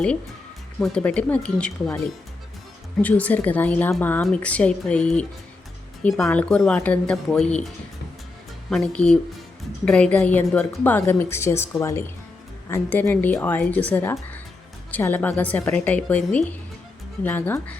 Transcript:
మూత పెట్టి మగ్గించుకోవాలి. చూసారు కదా, ఇలా బాగా మిక్స్ అయిపోయి ఈ పాలకూర వాటర్ అంతా పోయి మనకి డ్రైగా అయ్యేంత వరకు బాగా మిక్స్ చేసుకోవాలి. అంతేనండి. ఆయిల్ చూసారా, చాలా బాగా సెపరేట్ అయిపోయింది. ఇలాగా.